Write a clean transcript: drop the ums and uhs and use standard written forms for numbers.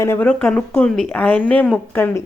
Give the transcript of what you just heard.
ఆయన ఎవరో కనుక్కోండి, ఆయన్నే మొక్కండి.